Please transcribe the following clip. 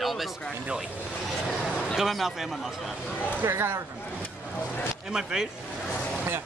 Elvis and Billy. Got my mouth and my mustache. Yeah, I got everything. In my face? Yeah.